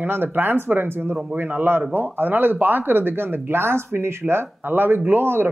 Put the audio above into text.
அந்த டிரான்ஸ்பரன்சி வந்து ரொம்பவே நல்லா இருக்கும். அதனால இது பார்க்கறதுக்கு அந்த கிளாஸ் ஃபினிஷில் நல்லாவே க்ளோ ஆகுற.